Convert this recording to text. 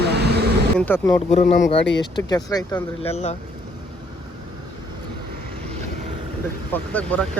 ಇಂಥದ್ ನೋಡಿ ಗುರು, ನಮ್ಮ ಗಾಡಿ ಎಷ್ಟು ಕೆಸರು ಐತೆ ಅಂದ್ರೆ ಇಲ್ಲೆಲ್ಲ ಪಕ್ಕದಾಗ ಬರೋಕ್ಕೆ.